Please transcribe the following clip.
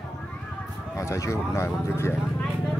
เอาใจช่วยผมหน่อยผมจะเขียน